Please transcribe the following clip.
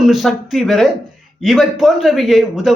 சக்தி பெற இவை போன்றவையே உதவும்.